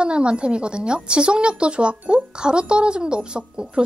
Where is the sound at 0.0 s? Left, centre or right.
Right.